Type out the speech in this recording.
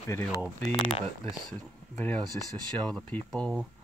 Video will be, but this video is just to show the people.